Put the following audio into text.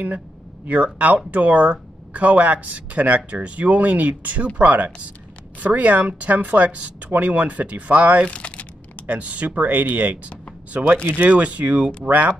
Your outdoor coax connectors. You only need two products, 3M Temflex 2155 and Super 88. So what you do is you wrap